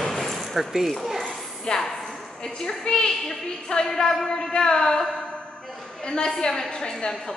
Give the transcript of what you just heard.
Her feet. Yes. It's your feet. Your feet tell your dog where to go. Unless you haven't trained them to